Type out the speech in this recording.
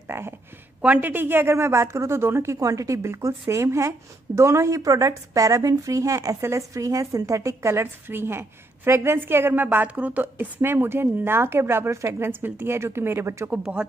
है। क्वांटिटी की अगर मैं बात करूँ तो दोनों की क्वांटिटी बिल्कुल सेम है। दोनों ही products paraben free हैं, SLS free हैं, synthetic colours free हैं। फ्रेग्रेंस की अगर मैं बात करूँ तो इसमें मुझे ना के बराबर फ्रेग्रेंस मिलती है, जो कि मेरे बच्चों को बहुत